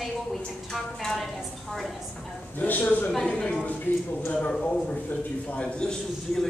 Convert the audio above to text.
We can talk about it as part of This isn't dealing with people that are over 55. This is dealing